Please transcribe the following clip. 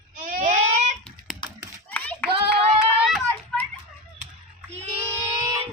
एक, दोन, तीन.